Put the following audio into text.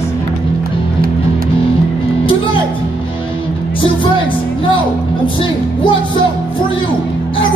Tonight, Sylvains, now I'm singing one song for you.